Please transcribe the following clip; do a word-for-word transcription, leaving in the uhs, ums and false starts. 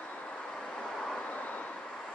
(no speech)